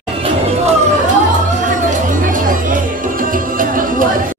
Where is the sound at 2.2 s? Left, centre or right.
Right.